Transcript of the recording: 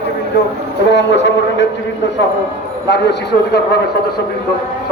নেতৃবৃন্দ এবং অঙ্গ সংগঠনের নেতৃবৃন্দ সহ নারী ও শিশু অধিকার ফোরামের সদস্যবৃন্দ।